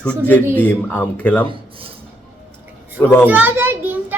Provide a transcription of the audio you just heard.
সূর্যের ডিম আম খেলাম এবং ডিমটা।